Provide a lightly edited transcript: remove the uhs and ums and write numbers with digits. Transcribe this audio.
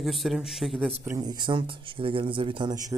Göstereyim şu şekilde Spring Accent. Şöyle geldiğinizde bir tane şöyle.